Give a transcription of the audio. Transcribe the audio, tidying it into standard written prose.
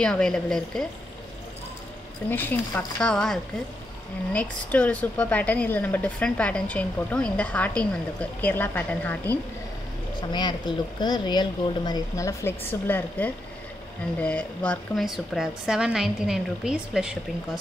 Available இருக்குது. Finishing பக்காவாக இருக்குது. அண்ட் நெக்ஸ்ட் ஒரு சூப்பர் பேட்டர்ன். இதில் நம்ம different pattern chain போட்டோம். இந்த ஹார்டின் வந்திருக்கு, கேரளா பேட்டர்ன் ஹார்டின். செமையாக இருக்குது லுக்கு, ரியல் கோல்டு மாதிரி இருக்குது, நல்லா ஃப்ளெக்சிபிளாக இருக்குது. அண்டு ஒர்க்குமே சூப்பராக இருக்குது. 799 rupees plus shipping cost.